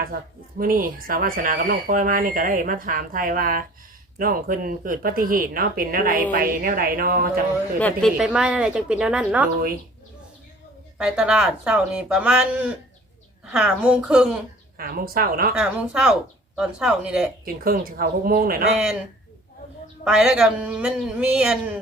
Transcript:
มื้อนี้สาวาสนากับน้องพลอยมานี่ก็ได้มาถามไทยว่าน้องเพิ่นเกิดอุบัติเหตุเนาะเป็นแนวใดไปแนวใดเนาะจังเกิด แบบเป็น อุบัติเหตุ ไปมาอะไรจังเป็นแนวนั้นเนาะ โดย ไปตลาดเช้านี่ประมาณ5 โมงครึ่ง 5 โมงเช้าเนาะ 5 โมงเช้าตอนเช้านี่แหละ จนครึ่งถึงเขา6 โมงเลยเนาะ แมนไปแล้วกันมันมีอัน